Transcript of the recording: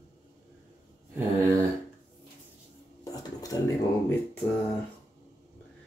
That looked a little bit.